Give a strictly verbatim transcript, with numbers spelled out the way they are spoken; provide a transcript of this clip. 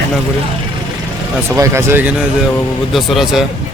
না করে আর সবাই খাচ্ছে এখানে, যে বুদ্ধেশ্বর আছে।